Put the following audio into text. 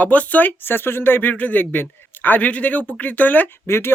অবশ্যই শেষ পর্যন্ত এই ভিডিওটি দেখবেন। আর ভিডিওটি দেখে উপকৃত হলে ভিডিওটি